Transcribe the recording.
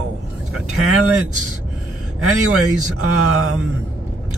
He's got talents. Anyways,